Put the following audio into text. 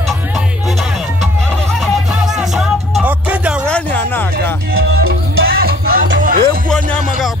Ọkịja were na na-aga. Egwu onye amaghị agba.